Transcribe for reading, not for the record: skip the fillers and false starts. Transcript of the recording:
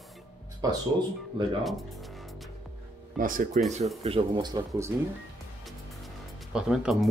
Espaçoso, legal. Na sequência eu já vou mostrar a cozinha. O apartamento está